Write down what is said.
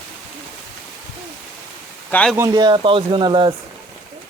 काय गोंदिया पाऊस घेऊन आलास?